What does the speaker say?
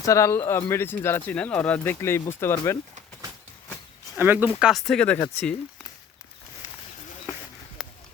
Natural medicine যারা চিনেন ওরা দেখলেই বুঝতে পারবেন। আমি একদম কাছ থেকে দেখাচ্ছি।